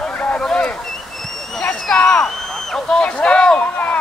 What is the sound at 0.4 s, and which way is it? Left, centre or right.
Boat, centre.